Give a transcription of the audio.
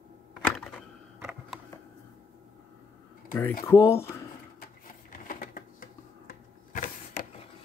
Very cool.